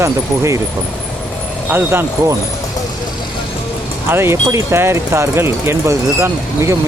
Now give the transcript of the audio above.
அந்த குகை இருக்கும். அதுதான் கோன். அதை எப்படி தயாரித்தார்கள் என்பதுதான் மிக.